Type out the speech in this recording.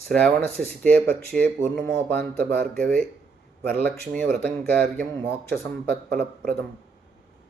శ్రావణస్య సితే పక్షే పూర్ణిమోపాంత భార్గవే వరలక్ష్మీ వ్రతం కార్యం మోక్షసంపత్ఫలప్రదం.